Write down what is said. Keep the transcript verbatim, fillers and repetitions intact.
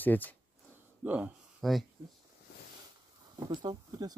Seți. Da. Hai. Asta putem să.